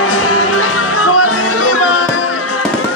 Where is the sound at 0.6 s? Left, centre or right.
Left.